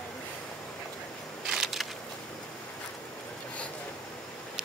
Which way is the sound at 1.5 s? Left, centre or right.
Centre.